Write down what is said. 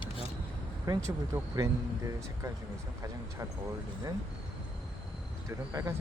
그래서 프렌치 불독 브랜드 색깔 중에서 가장 잘 어울리는 들은 빨간색.